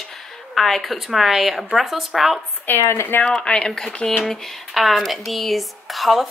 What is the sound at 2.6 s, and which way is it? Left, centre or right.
Speech, left.